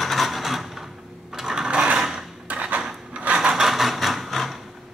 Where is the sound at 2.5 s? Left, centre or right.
Right.